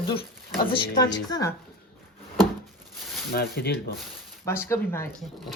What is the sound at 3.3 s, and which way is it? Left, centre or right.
Speech, left.